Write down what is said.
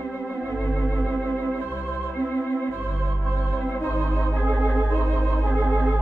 (no speech)